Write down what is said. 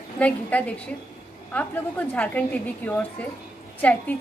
मैं गीता दीक्षित आप लोगों को झारखंड टीवी की ओर से चैती।